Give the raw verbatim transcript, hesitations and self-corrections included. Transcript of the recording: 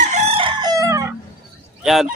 Yan.